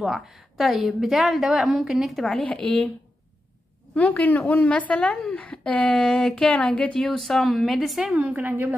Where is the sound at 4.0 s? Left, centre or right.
Left.